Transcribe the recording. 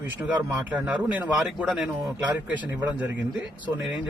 విష్ణు గారు మాట్లాడినారు. నేను వారికి కూడా క్లారిఫికేషన్ ఇవ్వడం జరిగింది. సో నేనేం